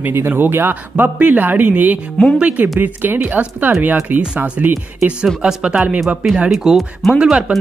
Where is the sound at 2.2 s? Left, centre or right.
Centre.